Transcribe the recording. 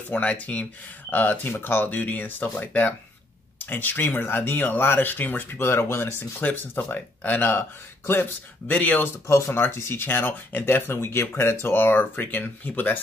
Fortnite team, team of Call of Duty and stuff like that. And streamers, I need a lot of streamers, people that are willing to send clips and stuff like, and clips, videos to post on the RTC channel. And definitely we give credit to our freaking people that